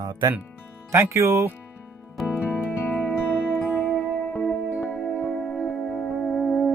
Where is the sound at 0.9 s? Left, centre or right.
Right.